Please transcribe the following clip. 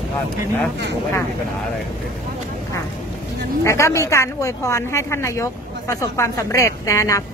ท่านนะผมไม่ได้มีปัญหาอะไรทั้งสิ้น ค่ะ แต่ก็มีการอวยพรให้ท่านนายกประสบความสำเร็จในอนาคต